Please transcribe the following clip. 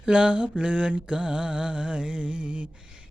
ลับเลือนกาย